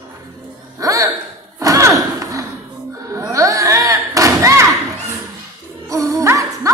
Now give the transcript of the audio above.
Mert ne